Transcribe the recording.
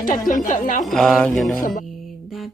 3 taon na ako. Ah, ganun. Dati.